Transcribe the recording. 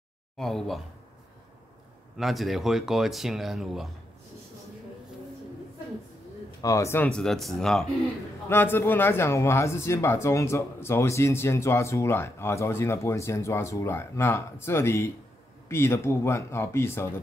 看有无？那一个火锅的庆恩有无？哦，圣旨的旨哈。那这部分来讲，我们还是先把中轴轴心先抓出来啊，轴心的部分先抓出来。那这里壁的部分啊，匕首的。